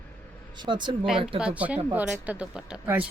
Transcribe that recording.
পাচ্ছেন বড় একটা দোপাট্টা পাচ্ছেন, বড় একটা দোপাট্টা। প্রাইস।